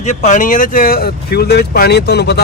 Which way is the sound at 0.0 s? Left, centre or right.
Left.